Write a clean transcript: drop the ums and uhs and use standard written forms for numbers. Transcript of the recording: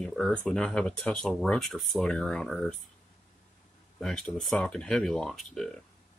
Of Earth, we now have a Tesla Roadster floating around Earth, thanks to the Falcon Heavy launch today.